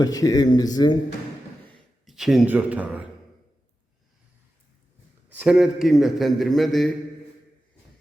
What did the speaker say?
Buradakı evimizin ikinci otağı. Sənəd qiymətləndirmədir.